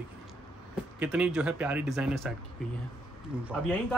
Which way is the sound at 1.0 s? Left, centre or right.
Centre.